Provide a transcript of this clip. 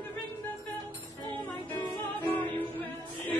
Ring the bell, oh my true love, are you well?